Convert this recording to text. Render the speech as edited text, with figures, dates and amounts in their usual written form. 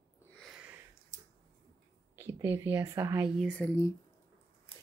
Que teve essa raiz ali.